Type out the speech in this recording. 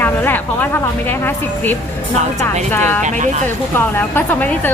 ามแล้วแหละ เพราะว่าถ้าเราไม่ได้ 50 คลิป นอกจากจะไม่ได้เจอผู้กองแล้วก็จะไม่ได้เจอ